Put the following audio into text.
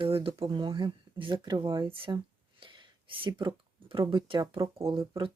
Допомоги закриваються. Всі пробиття, проколи,